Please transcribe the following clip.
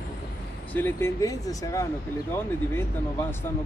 Se le tendenze saranno che le donne diventano, stanno